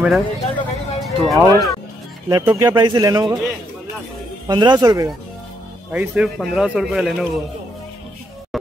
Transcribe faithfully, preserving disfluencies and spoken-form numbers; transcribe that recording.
मेरा। तो आओ, लैपटॉप क्या प्राइस है लेनोवो का? पंद्रह सौ रुपये का भाई, सिर्फ पंद्रह सौ रुपये का लेनोवो का।